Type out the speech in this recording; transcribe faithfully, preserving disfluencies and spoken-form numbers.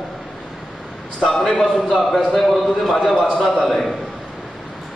स्थापनेपासूनचा अभ्यास नाही, परंतु ते माझ्या वाचनात आलंय.